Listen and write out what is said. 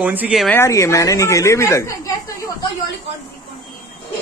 कौन सी गेम है यार ये, मैंने नहीं खेली अभी तक। गेस करके बताओ ये वाली कौन सी गेम है।